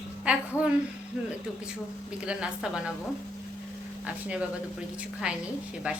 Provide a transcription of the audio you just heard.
এখন একটু কিছু বিকেলের নাস্তা বানাবো। আফসিনের বাবা দুপুরে কিছু খায়নি, সে বাসায়।